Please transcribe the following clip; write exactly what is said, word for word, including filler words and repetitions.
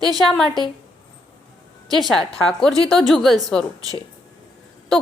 તે શા માટે? જે ઠાકોરજી તો જુગલ સ્વરૂપ છે. તો.